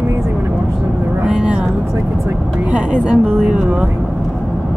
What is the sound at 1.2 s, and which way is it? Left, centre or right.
Speech, centre.